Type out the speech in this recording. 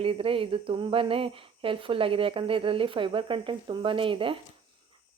ಹೇಳಿದರೆ ಇದು ತುಂಬಾ ಹೆಲ್ಪ್ಫುಲ್ ಆಗಿದೆ. ಯಾಕಂದರೆ ಇದರಲ್ಲಿ ಫೈಬರ್ ಕಂಟೆಂಟ್ ತುಂಬಾ ಇದೆ.